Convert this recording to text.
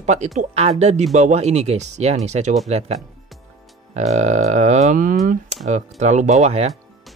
Itu ada di bawah ini guys ya. Nih saya coba perlihatkan. Terlalu bawah ya.